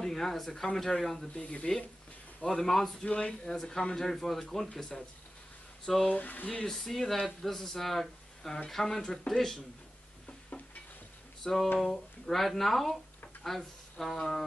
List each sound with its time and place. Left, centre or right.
0.0 s speech: centre
0.5 s speech: centre
1.3 s speech: left
3.1 s speech: left
6.0 s speech: left
6.6 s speech: centre
10.2 s stir: left
11.4 s speech: centre